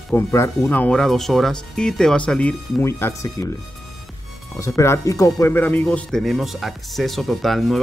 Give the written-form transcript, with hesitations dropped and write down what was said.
Comprar una hora, 2 horas y te va a salir muy asequible. Vamos a esperar y como pueden ver, amigos, tenemos acceso total, nueva.